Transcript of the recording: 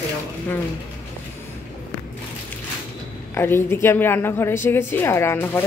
আর এইদিকে আমি রান্নাঘরে এসে গেছি, আর রান্নাঘরে।